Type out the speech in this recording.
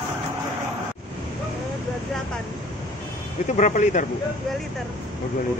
28. Itu berapa liter, Bu? 2 liter. Oh, 2 liter.